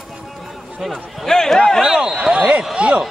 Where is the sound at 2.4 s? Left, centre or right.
Right.